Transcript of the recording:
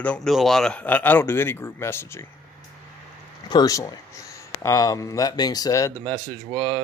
I don't do a lot of, I don't do any group messaging personally. That being said, the message was,